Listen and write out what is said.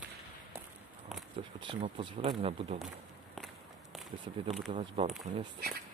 O, ktoś otrzymał pozwolenie na budowę, żeby sobie dobudować balkon. Jest.